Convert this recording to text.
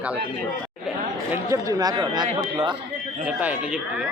కాళ్ళ కింద కొడతా. ఎట్లా చెప్తుంది మేక మేకపోతులు ఎట్లా చెప్తుంది?